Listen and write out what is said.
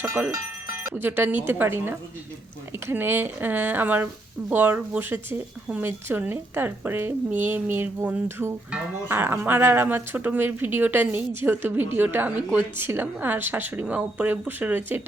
সকাল পুজোটা নিতে পারি না। এখানে আমার বর বসেছে হোমের জন্যে, তারপরে মেয়ে, মেয়ের বন্ধু, আর আমার ছোটো মেয়ের ভিডিওটা নেই, যেহেতু ভিডিওটা আমি করছিলাম। আর শাশুড়ি মা ওপরে বসে রয়েছে। এটা।